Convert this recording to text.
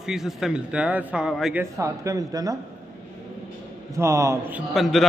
काफ़ी सस्ता मिलता है, I guess 7 का मिलता है ना। हाँ, 15।